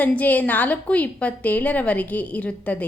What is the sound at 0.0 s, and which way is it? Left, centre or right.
A woman's voice, left.